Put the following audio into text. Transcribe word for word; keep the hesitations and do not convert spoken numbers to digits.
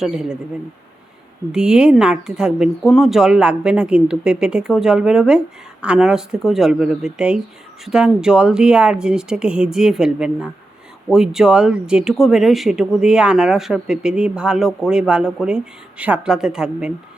ঢেলে দেবেন, দিয়ে নাড়তে থাকবেন। কোনো জল লাগবে না কিন্তু, পেঁপে থেকেও জল বেরোবে, আনারস থেকেও জল বেরোবে, তাই সুতরাং জল দিয়ে আর জিনিসটাকে হেজিয়ে ফেলবেন না। ওই জল যেটুকু বেরোয় সেটুকু দিয়ে আনারস আর পেঁপে দিয়ে ভালো করে ভালো করে সাতলাতে থাকবেন।